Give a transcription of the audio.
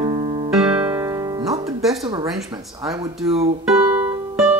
Not the best of arrangements. I would do.